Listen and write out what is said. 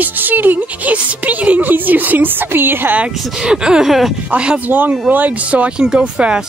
He's cheating! He's speeding! He's using speed hacks! I have long legs so I can go fast.